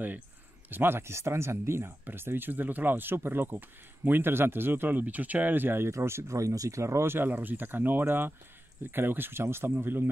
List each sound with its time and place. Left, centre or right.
0.7 s speech: right